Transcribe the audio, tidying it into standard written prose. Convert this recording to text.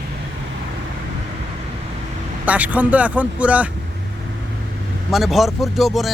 Tashkent এখন পুরা মানে ভরপুর যৌবনে।